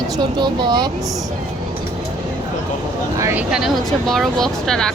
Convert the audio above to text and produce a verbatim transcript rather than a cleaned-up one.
ছোট বক্স, আর এখানে হচ্ছে বড় বক্সটা রাখা।